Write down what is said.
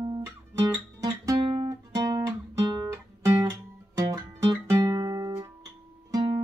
(no speech)